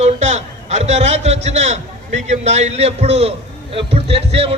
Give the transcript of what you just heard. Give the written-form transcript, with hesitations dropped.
ఉంటా. అర్ధరాత్రి వచ్చినా మీకు నా ఇల్లు ఎప్పుడు ఎప్పుడు తెరిచే.